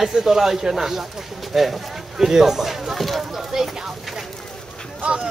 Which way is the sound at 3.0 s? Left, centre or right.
Centre.